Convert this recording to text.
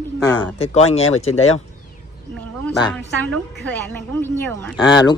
À, thế có anh em ở trên đấy không? Mình cũng sang đúng khỏe, mình cũng đi nhiều mà. À, đúng.